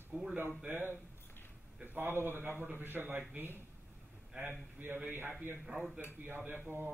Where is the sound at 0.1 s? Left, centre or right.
Centre.